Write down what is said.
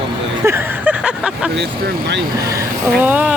Restaurant নাই। ও।